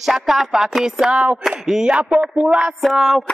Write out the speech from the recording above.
Com a facção e a população.